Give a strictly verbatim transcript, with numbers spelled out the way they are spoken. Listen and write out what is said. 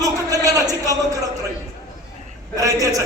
लोककल्याणाची कामं करत राहील. रयतेचं.